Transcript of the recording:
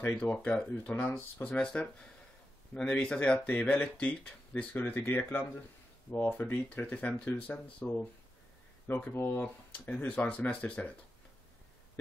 Tänkte åka utomlands på semester. Men det visade sig att det är väldigt dyrt. Det skulle till Grekland. Var för dyrt, 35 000. Så jag åker på en husvagnssemester istället.